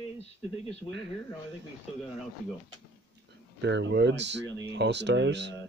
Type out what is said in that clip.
Did they just win it here? No, I think we still got an out to go. Barry Woods, All-Stars.